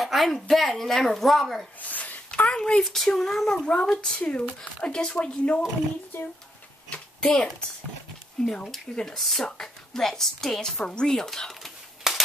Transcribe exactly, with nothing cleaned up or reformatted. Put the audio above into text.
I'm Ben, and I'm a robber. I'm Rave two, and I'm a robber too. Uh, guess what? You know what we need to do? Dance. No, you're gonna suck. Let's dance for real, though.